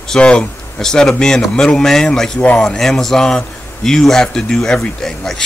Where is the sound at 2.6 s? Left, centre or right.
Centre.